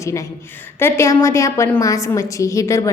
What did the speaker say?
नाही. तर त्यामध्ये आपण मांस, मच्छी हे तर.